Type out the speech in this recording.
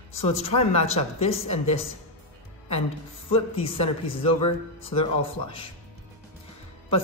So let's try and match up this and this and flip these centerpieces over so they're all flush. But